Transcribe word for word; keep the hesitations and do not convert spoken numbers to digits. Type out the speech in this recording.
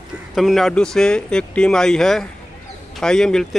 तमिलनाडु से एक टीम आई है, आइए मिलते।